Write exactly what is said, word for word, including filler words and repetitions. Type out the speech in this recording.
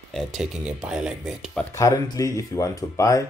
uh, taking a buy like that. But currently, if you want to buy,